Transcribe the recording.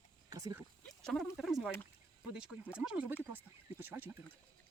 Красивих рук. І що ми робимо? Тепер ми змиваємо водичкою. Ми це можемо зробити просто, відпочиваючи на природі.